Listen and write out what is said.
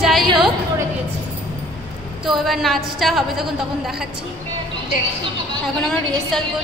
যাই হোক, করে দিয়েছি। তো এবার নাচটা হবে যখন তখন দেখাচ্ছি। এখন আমরা রিহার্সাল।